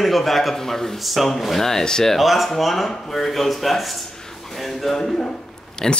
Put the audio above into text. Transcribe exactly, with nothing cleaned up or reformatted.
Gonna go back up in my room somewhere. Nice, yeah. I'll ask Lana where it goes best, and uh, you know. And